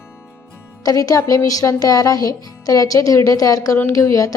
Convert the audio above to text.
तर इथे आपले मिश्रण तयार आहे. तर याचे धिरडे तयार करून घेऊया.